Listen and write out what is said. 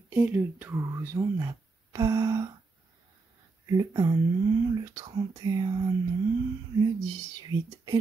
Et le 12, on n'a pas. Le 1 non, le 31 non, le 18 et